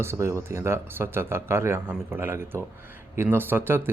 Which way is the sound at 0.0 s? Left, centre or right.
Right.